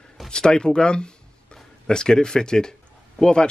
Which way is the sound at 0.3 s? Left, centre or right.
Left.